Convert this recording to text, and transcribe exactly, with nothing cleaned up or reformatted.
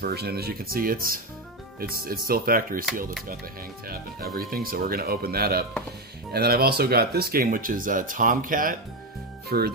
Version, and as you can see, it's it's it's still factory sealed. It's got the hang tab and everything, so we're gonna open that up. And then I've also got this game, which is uh, Tomcat for.